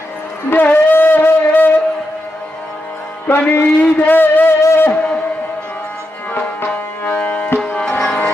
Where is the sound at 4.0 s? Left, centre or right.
Left.